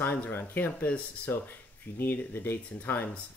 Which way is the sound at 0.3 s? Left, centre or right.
Left.